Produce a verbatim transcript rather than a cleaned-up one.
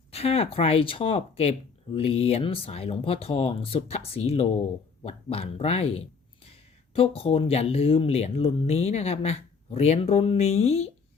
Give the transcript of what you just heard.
ถ้าใครชอบเก็บเหรียญสายหลวงพ่อทองสุทธสีโล วัดบ้านไร่ ทุกคนอย่าลืมเหรียญรุ่นนี้นะครับนะ เหรียญรุ่นนี้